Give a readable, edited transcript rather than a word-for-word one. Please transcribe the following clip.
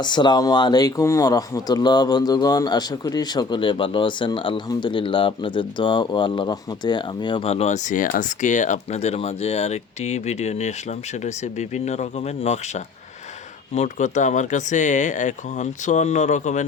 আসসালামু আলাইকুম রহমতুল্লাহ। বন্ধুগণ, আশা করি সকলে ভালো আছেন। আলহামদুলিল্লাহ, আপনাদের দোয়া ও আল্লাহ রহমতে আমিও ভালো আছি। আজকে আপনাদের মাঝে আরেকটি ভিডিও নিয়ে আসলাম, সেটা হচ্ছে বিভিন্ন রকমের নকশা। মোট কথা আমার কাছে এখন 54 রকমের।